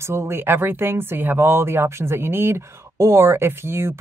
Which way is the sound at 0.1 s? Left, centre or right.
Right.